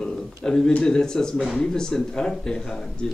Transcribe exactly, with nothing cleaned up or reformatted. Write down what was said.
I mean, that's such magnificent art they had. You.